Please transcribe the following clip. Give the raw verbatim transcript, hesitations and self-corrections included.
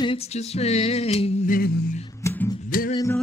It's just raining. There ain't no.